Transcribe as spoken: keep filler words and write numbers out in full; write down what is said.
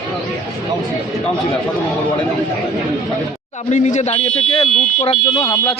Councillor, সতেরো নম্বর ওয়ার্ডের। আপনি নিজে দাঁড়িয়ে থেকে লুট করার জন্য হামলা।